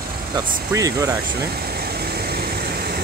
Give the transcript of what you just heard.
That's pretty good actually.